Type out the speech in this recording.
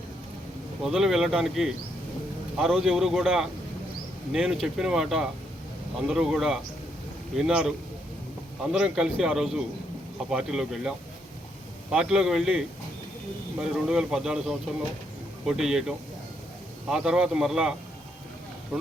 వదిలి వెళ్ళటానికి ఆ రోజు ఎవరు కూడా నేను చెప్పిన మాట అందరూ కూడా విన్నారు. అందరం కలిసి ఆ రోజు ఆ పార్టీలోకి వెళ్ళాం. పార్టీలోకి వెళ్ళి మరి 2014 సంవత్సరంలో పోటీ చేయటం, ఆ తర్వాత మరలా.